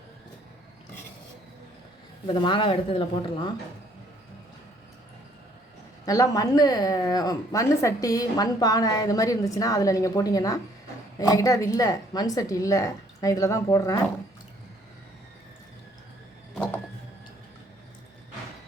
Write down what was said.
இப்போ இந்த மாங்காவை எடுத்து இதில் போட்டுடலாம். நல்லா மண் சட்டி, மண் பானை இது மாதிரி இருந்துச்சுன்னா அதில் நீங்கள் போட்டிங்கன்னா, என்கிட்ட அது இல்லை, மண் சட்டி இல்லை, நான் இதில் தான் போடுறேன்.